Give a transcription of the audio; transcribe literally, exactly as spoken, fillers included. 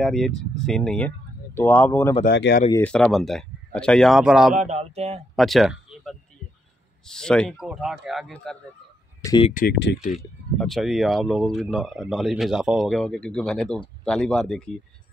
यार ये सीन नहीं है, तो आप लोगों ने बताया कि यार ये इस तरह बनता है। अच्छा, यहाँ पर आप डालते हैं। अच्छा, ये बनती है। सही, एक को उठा के आगे कर देते हैं। ठीक ठीक ठीक ठीक। अच्छा जी, आप लोगों की नॉलेज में इजाफा हो गया होगा क्योंकि मैंने तो पहली बार देखी।